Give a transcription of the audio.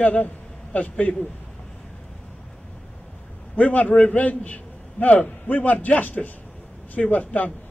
Together as people. We want revenge? No, we want justice. See what's done.